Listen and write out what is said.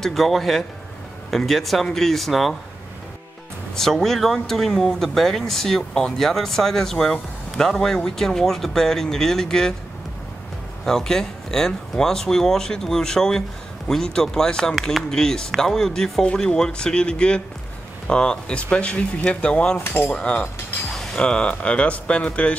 To go ahead and get some grease now. So we're going to remove the bearing seal on the other side as well. That way we can wash the bearing really good. Okay, and once we wash it, we'll show you we need to apply some clean grease. WD-40 works really good, especially if you have the one for rust penetration.